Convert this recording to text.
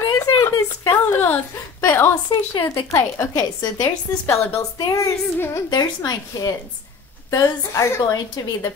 Those are the Spellables, but also show the clay. Okay, so there's the Spellables. There's my kids. Those are going to be the